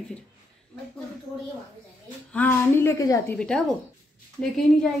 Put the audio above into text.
फिर। हाँ नहीं लेके जाती बेटा, वो लेके ही नहीं जाएगी।